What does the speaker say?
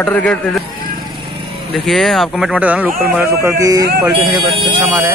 देखिए आपको मैं टमाटर लोकल की क्वालिटी अच्छा माल है।